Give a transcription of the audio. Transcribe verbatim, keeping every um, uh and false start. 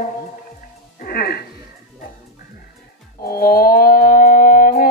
الله.